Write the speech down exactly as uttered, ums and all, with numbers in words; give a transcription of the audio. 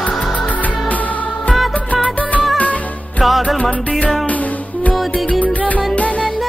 காதும் காதுமாய் காதல் மந்திரம் ஓதுகின்ற மன்னன்.